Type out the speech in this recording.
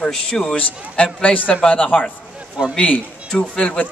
Her shoes and placed them by the hearth. For me, two filled with